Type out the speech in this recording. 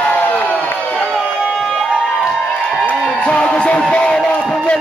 Tigers all fired up and ready.